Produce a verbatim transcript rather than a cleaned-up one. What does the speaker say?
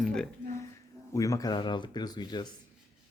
Şimdi uyuma kararı aldık. Biraz uyuyacağız.